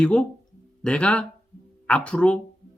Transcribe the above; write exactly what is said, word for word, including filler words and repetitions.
그리고 내가 앞으로.